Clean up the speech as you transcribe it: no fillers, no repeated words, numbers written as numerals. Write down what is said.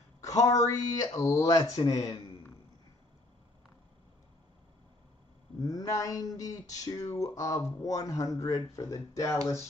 Kari Lehtonen. 92 of 100 for the Dallas